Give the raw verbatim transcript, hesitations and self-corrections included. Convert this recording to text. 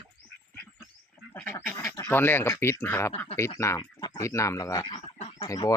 ตอนแรกก็ปิดนะครับ ปิดน้ำปิดน้ำแล้วก็ ให้บ่อ